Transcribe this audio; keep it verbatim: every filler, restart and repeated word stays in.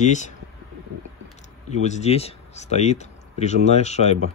Здесь и вот здесь стоит прижимная шайба.